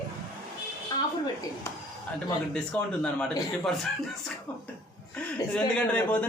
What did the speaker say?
Offer పెట్టింది. అంటే మాకు డిస్కౌంట్ ఉందన్నమాట, 50% డిస్కౌంట్. ఎందుకంటే రేపు పొద్దున్న.